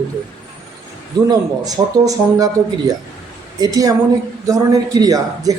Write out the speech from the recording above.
2 নম্বর, স্বতঃসংজ্ঞাত ক্রিয়া। এটি এমন এক ধরনের ক্রিয়া।